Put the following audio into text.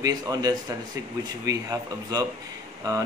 Based on the statistic which we have observed,